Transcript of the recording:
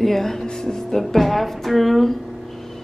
Yeah, this is the bathroom.